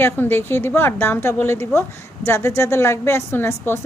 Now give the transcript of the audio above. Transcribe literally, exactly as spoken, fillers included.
এখন দেখিয়ে দিব আর দামটা বলে দিব। যাদের যাদের লাগবে, as soon as possible.